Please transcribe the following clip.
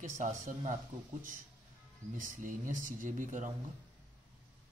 के साथ साथ मैं आपको कुछ मिसलेनियस चीज़ें भी कराऊंगा।